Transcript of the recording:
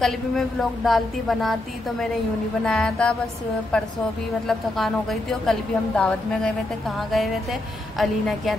कल भी मैं व्लॉग डालती बनाती तो मैंने यूँ नहीं बनाया था, बस परसों भी मतलब थकान हो गई थी। और कल भी हम दावत में गए हुए थे। कहाँ गए हुए थे? अलीना के यहाँ।